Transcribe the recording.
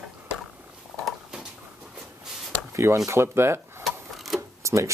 If you unclip that, let's make